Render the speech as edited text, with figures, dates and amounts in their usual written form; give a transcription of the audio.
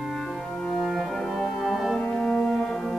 (no speech)